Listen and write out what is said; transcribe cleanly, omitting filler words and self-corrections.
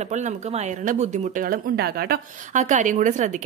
അപ്പോൾ നമുക്ക് വയറിന് ബുദ്ധിമുട്ടുകളും ഉണ്ടാകാം കേട്ടോ. ആ കാര്യം കൂടി ശ്രദ്ധിക്കാം.